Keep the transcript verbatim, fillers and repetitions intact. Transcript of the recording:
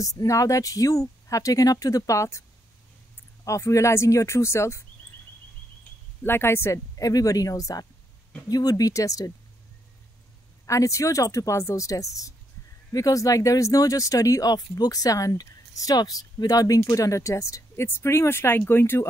Now that you have taken up to the path of realizing your true self, like I said, everybody knows that you would be tested. And it's your job to pass those tests. Because like there is no just study of books and stuffs without being put under test. It's pretty much like going to